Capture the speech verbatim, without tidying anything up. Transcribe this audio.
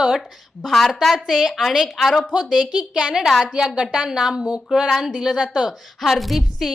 भारताचे अनेक आरोप होते की कॅनडात या गटांना मोकळं रान दिलं जातं. हरदीप सिंग.